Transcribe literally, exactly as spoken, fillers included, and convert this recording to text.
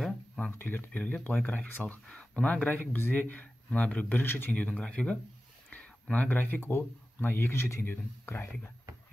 Мына нүктелерді белгілеп, былай график салдық. Мына график бізде мына бір бірінші теңдеудің графигі, мына график ол мына екінші теңдеудің графигі.